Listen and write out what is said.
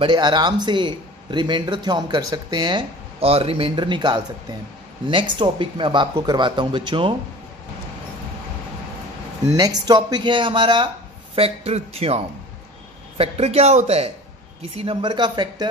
बड़े आराम से रिमाइंडर थ्योरम कर सकते हैं और रिमाइंडर निकाल सकते हैं। नेक्स्ट टॉपिक मैं अब आपको करवाता हूं बच्चों। नेक्स्ट टॉपिक है हमारा factor theorem. Factor क्या होता है? किसी नंबर का फैक्टर।